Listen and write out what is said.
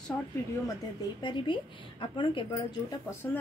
Short video ମଧ୍ୟ ଦେଇପାରିବି। ଆପଣ କେବଳ ଯେଉଁଟା ପସନ୍ଦ।